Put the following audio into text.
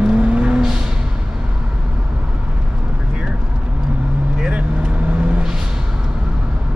Over here. Get it?